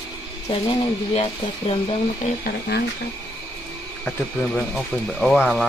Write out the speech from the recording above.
Jane nek duwe ada brambang kayak karek ngangkat. Ada brambang apa, Mbak? Oh alah.